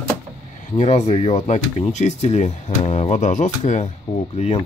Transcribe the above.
Ни разу ее от накипи не чистили. Вода жесткая у клиента.